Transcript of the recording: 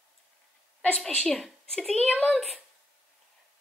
Een spesje. Zit hier in je mond?